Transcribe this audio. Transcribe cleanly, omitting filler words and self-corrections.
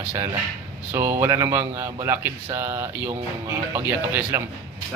Mashallah. So wala namang balakid sa iyong pagyakap sa Islam?